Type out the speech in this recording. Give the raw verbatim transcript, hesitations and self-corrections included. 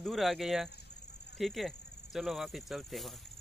दूर आ गया। ठीक है, चलो वापस चलते हैं वहाँ।